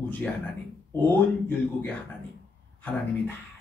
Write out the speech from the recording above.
우주의 하나님, 온 열국의 하나님, 하나님이 다.